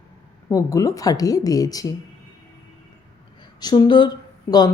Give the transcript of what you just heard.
মুখগুলো ফাটিয়ে দিয়েছি। সুন্দর গন্ধ।